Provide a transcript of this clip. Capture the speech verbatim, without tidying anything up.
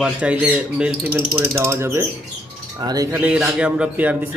আবার চাইলে male female করে দেওয়া যাবে। আর এখানে এর আগে আমরা পেয়ার দিছিলাম।